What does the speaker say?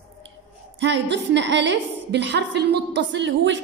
هاي ضفنا ألف بالحرف المتصل هو.